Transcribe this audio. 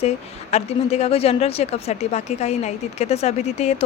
आरती म्हणते का अगं जनरल चेकअपसाठी, बाकी काही नाही. तितक्यातच अभि तिथे येतो.